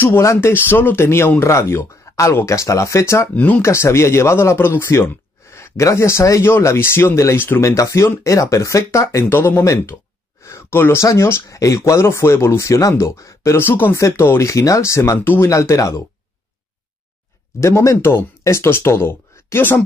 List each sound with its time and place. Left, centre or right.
0.2 s speech: left
3.3 s speech: centre
3.6 s speech: left
7.6 s speech: left
9.4 s speech: left
13.6 s speech: left
13.9 s speech: left
17.6 s speech: left